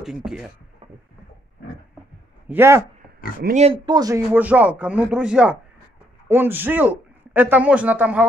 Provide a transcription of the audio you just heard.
Мне тоже его жалко, но, друзья, он жил, это можно там говорить.